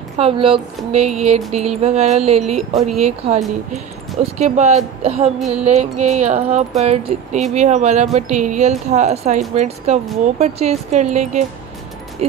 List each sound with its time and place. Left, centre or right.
0.2 s speech: right